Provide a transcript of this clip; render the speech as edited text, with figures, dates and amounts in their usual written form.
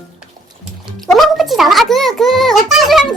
너무 한국 치즈 않아? 아, 옥수수 향이.